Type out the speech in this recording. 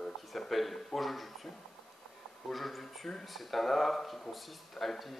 Qui s'appelle Hojojutsu. Hojojutsu, c'est un art qui consiste à utiliser